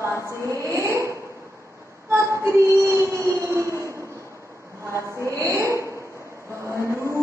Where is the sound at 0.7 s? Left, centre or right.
Right.